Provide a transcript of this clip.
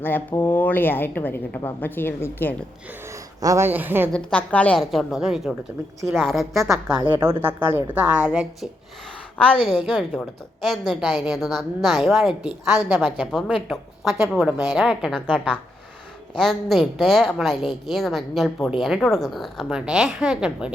നല്ല പോളിയായിട്ട് വരും കേട്ടോ. അപ്പോൾ അമ്മച്ചി ഇങ്ങനെ നിൽക്കുകയാണ്. അപ്പം എന്നിട്ട് തക്കാളി അരച്ചുകൊണ്ട് വന്ന് ഒഴിച്ചു കൊടുത്തു. മിക്സിയിൽ അരച്ച തക്കാളി കേട്ടോ, ഒരു തക്കാളി എടുത്ത് അരച്ച് അതിലേക്ക് ഒഴിച്ചു കൊടുത്തു. എന്നിട്ട് അതിനെ ഒന്ന് നന്നായി വഴറ്റി അതിന്റെ പച്ചപ്പും വിട്ടു. പച്ചപ്പ് വിടുമ്പോൾ വരെ വഴറ്റണം കേട്ടോ. എന്നിട്ട് നമ്മളതിലേക്ക് മഞ്ഞൾപ്പൊടിയാണ് ഇട്ട് കൊടുക്കുന്നത്. നമ്മുടെ മഞ്ഞൾപ്പൊടി.